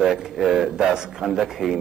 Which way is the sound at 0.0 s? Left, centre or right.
Centre.